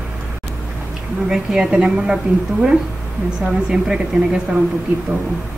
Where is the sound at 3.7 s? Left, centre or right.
Centre.